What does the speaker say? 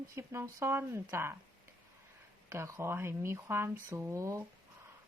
คลิปน้องซ่อนจ้ะ ก็ขอให้มีความสุข